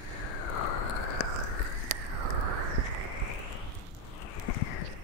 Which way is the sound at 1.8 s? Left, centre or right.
Right.